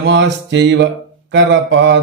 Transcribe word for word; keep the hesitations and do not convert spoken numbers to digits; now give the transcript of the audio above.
యమాశ్చైవ కరపాద.